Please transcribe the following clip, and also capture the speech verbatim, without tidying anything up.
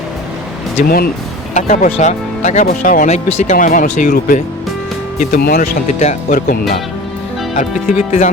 যেমন টাকা পয়সা টাকা পয়সা অনেক বেশি কামায় মানুষ ইউরোপে, কিন্তু মনের শান্তিটা ওরকম না। আর পৃথিবীতে।